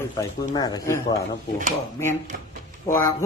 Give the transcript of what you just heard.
ไปคุยมาก็คิดว่าเนาะปู่ พ่อแม่น เพราะว่า